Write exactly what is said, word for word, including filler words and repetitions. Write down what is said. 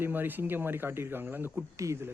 மாதிரி சிங்கம் மாதிரி காட்டியிருக்காங்களா அந்த குட்டி இதில்.